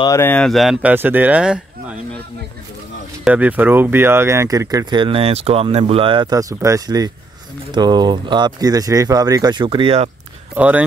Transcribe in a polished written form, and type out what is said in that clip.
आ रहे हैं, जैन पैसे दे रहा है। नहीं, मेरे को। अभी फ़ारूक भी आ गए हैं क्रिकेट खेलने, इसको हमने बुलाया था स्पेशली, तो आपकी तशरीफ़ आवरी का शुक्रिया। और।